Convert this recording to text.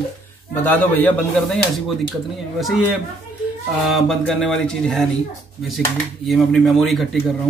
बता दो भैया, बंद कर देंगे, ऐसी कोई दिक्कत नहीं है। वैसे ये बंद करने वाली चीज़ है नहीं बेसिकली, ये मैं अपनी मेमोरी इकट्ठी कर रहा हूँ।